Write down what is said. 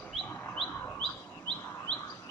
(no speech)